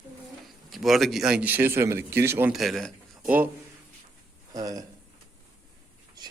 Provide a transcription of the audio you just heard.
Bu arada yani şey söylemedik. Giriş 10 TL. O he.